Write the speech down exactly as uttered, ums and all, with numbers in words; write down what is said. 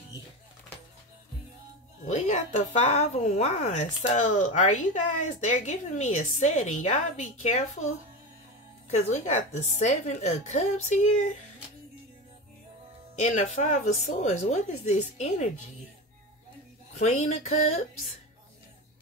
We got the Five of Wands. So are you guys, they're giving me a setting. Y'all be careful, because we got the Seven of Cups here and the Five of Swords. What is this energy? Queen of Cups.